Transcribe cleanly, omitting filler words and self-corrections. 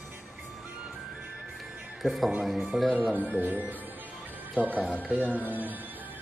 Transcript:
Cái phòng này có lẽ là đủ cho cả cái.